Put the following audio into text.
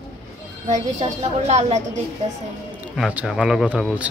ভাই বিশ্বাস না করলে আল্লাহ তো দেখতেছে। আচ্ছা, ভালো কথা বলছেন।